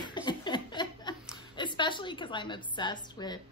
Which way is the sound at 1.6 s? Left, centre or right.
Centre.